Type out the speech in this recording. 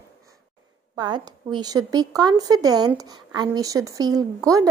But we should be confident and we should feel good.